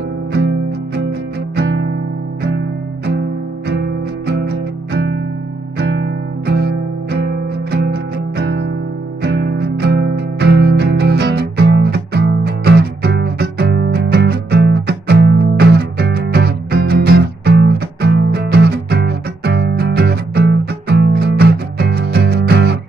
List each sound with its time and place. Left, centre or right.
0.3 s music: right
3.2 s music: right